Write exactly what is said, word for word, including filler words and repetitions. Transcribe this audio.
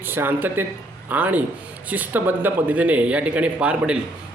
शांततेत आणि शिस्तबद्ध पद्धतीने या ठिकाणी पार पडेल.